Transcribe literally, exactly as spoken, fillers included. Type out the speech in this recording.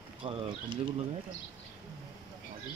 कमरे को लगाया था।